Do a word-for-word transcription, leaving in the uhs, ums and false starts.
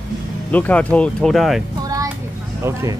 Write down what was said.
ลูกค้าโทรโทรได้ โทรได้สิ โอเค.